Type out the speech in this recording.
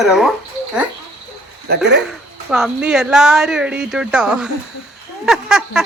വരാമോ? ചക്കരെ. മമ്മി എല്ലാരും എണീറ്റുട്ടോ.